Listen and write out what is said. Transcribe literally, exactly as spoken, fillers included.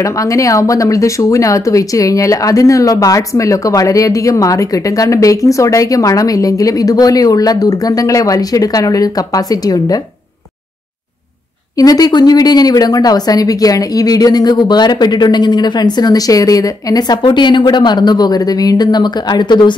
അങ്ങനെ ആകുമ്പോൾ നമ്മളിത് ഷൂവിനകത്ത് വെച്ച് കഴിഞ്ഞാൽ അതിൽ നിന്നുള്ള ബാഡ് സ്മെല്ലൊക്കെ വളരെയധികം മാറിക്കിട്ടും. കാരണം ബേക്കിംഗ് സോഡയ്ക്ക് മണമില്ലെങ്കിലും ഇതുപോലെയുള്ള ദുർഗന്ധങ്ങളെ വലിച്ചെടുക്കാനുള്ളൊരു കപ്പാസിറ്റി ഉണ്ട്. ഇന്നത്തെ കുഞ്ഞു വീഡിയോ ഞാൻ ഇവിടം കൊണ്ട് അവസാനിപ്പിക്കുകയാണ്. ഈ വീഡിയോ നിങ്ങൾക്ക് ഉപകാരപ്പെട്ടിട്ടുണ്ടെങ്കിൽ നിങ്ങളുടെ ഫ്രണ്ട്സിനൊന്ന് ഷെയർ ചെയ്ത് എന്നെ സപ്പോർട്ട് ചെയ്യാനും കൂടെ മറന്നു പോകരുത്. വീണ്ടും നമുക്ക് അടുത്ത ദിവസം.